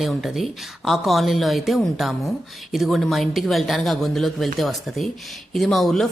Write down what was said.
ఉంటుంది. ఆ కాలనీలో అయితే ఉంటాము. ఇదిగోండి మా ఇంటికి వెళ్ళటానికి ఆ గొంతులోకి వెళ్తే వస్తుంది. ఇది మా ఊర్లో.